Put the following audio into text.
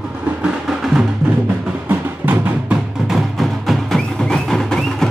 (no speech)